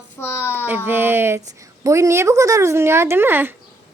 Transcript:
Evet. Boyu niye bu kadar uzun ya, değil mi?